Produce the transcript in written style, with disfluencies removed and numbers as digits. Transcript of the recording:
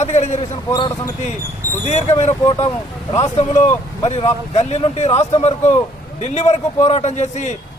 Madiga reservation పోరాట సమితి సుదీర్ఘమైన పోరాటం రాష్ట్రంలో మరి గల్లీ నుండి రాష్ట్రం వరకు, ఢిల్లీ వరకు పోరాటం చేసి.